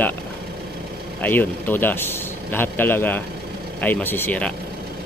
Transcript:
Ayun, todas. Lahat talaga ay masisira.